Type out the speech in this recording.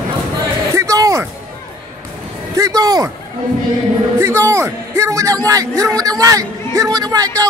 Keep going. Keep going. Keep going. Hit him with that right. Hit him with the right. Hit him with the right. Go.